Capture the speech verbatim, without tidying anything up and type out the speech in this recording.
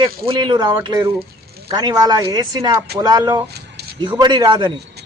కూలీలు రావట్లేరు, కానీ వాళ్ళ వేసిన పొలాల్లో దిగుబడి రాదని.